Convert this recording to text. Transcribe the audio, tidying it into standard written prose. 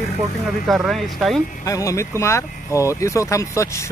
Reporting अभी कर रहे हैं इस टाइम। मैं हूं अमित कुमार और इस वक्त हम स्वच्छ।